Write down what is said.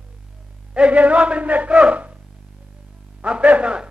Εγενόμην νεκρός. Απέθανα.